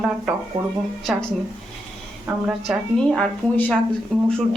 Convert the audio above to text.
টক করব, চাটনি, আমরা চাটনি আর পুঁই শাক মুসুর।